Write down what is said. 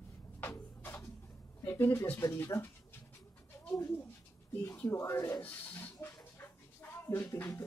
May Philippines ba dito? PQRS. Yung Philippines.